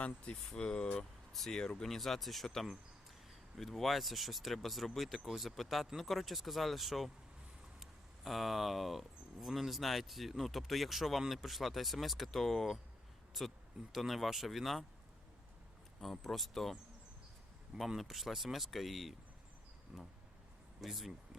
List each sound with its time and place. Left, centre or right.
0.0 s speech: left
0.9 s speech: centre
16.0 s speech: centre
17.7 s speech: centre
19.9 s insect: centre
20.8 s speech: centre